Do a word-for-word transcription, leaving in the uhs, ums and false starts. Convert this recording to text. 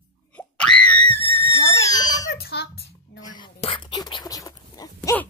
Well, but you never talked normally.